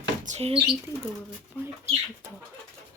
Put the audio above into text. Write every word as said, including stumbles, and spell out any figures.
ছেড়ে দিতেই দৌড়বে, পায়ে পায়ে করতে হবে।